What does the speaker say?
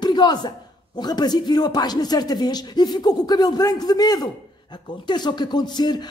Perigosa. Um rapazito virou a página certa vez e ficou com o cabelo branco de medo. Aconteça o que acontecer,